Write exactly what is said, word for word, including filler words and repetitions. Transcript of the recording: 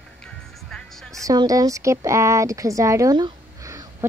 So I'm gonna skip ad because I don't know.